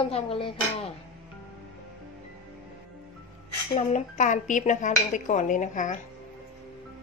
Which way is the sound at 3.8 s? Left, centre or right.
Left.